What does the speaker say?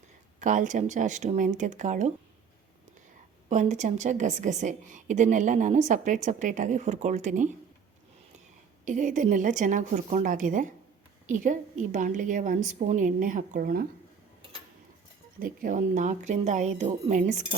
ಕಾಲು ಚಮಚ ಅಷ್ಟು ಮೆಂತ್ಯದ ಕಾಳು, 1 ಚಮಚ ಗಸಗಸೆ. ಇದನ್ನೆಲ್ಲ ನಾನು ಸಪ್ರೇಟ್ ಸಪ್ರೇಟಾಗಿ ಹುರ್ಕೊಳ್ತೀನಿ. ಈಗ ಇದನ್ನೆಲ್ಲ ಚೆನ್ನಾಗಿ ಹುರ್ಕೊಂಡಾಗಿದೆ. ಈಗ ಈ ಬಾಣಲಿಗೆ 1 ಸ್ಪೂನ್ ಎಣ್ಣೆ ಹಾಕ್ಕೊಳ್ಳೋಣ. ಅದಕ್ಕೆ ಒಂದು 4ರಿಂದ 5 ಮೆಣಸು.